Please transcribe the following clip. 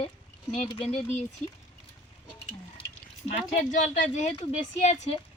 Net বেঁধে দিয়েছি। মাঠের জলটা যেহেতু বেশি আছে।